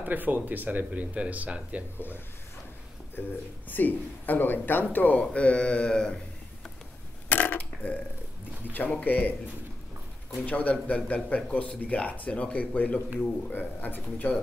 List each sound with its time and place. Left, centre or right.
0.0 s speech: right
2.0 s speech: left; by 6.1 s centre
7.2 s burping: left
9.0 s speech: left
10.4 s speech: left